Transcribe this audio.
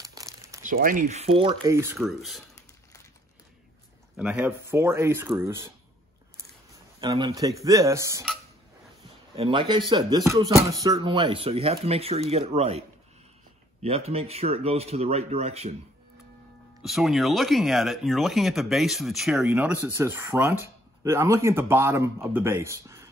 So I need 4 A screws. And I have 4 A screws. And I'm going to take this, and like I said, this goes on a certain way, so you have to make sure you get it right. You have to make sure it goes to the right direction. So when you're looking at it, and you're looking at the base of the chair, you notice it says front. I'm looking at the bottom of the base.